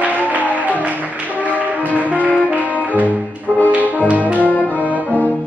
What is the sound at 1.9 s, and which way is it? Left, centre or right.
Music, right.